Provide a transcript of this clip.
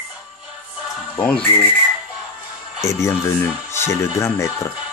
Bonjour et bienvenue chez le grand maître.